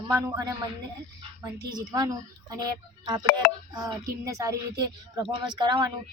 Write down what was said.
રમવાનું અને મનથી જીતવાનું અને આપણે ટીમને સારી રીતે પરફોર્મન્સ કરાવવાનું.